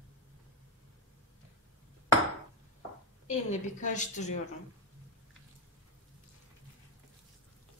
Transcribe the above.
Elimle bir karıştırıyorum.